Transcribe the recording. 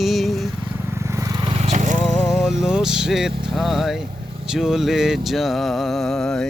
চলো সেথায় চলে যায়।